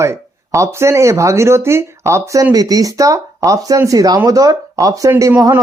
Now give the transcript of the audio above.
Option A Bhagirathi, option B Teesta, option C Damodar, option D Mahananda.